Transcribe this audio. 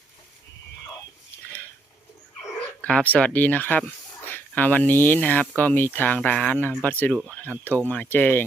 ครับสวัสดีนะครับ วันนี้นะครับก็มีทางร้านนะวัสดุนะครับโทรมาแจ้ง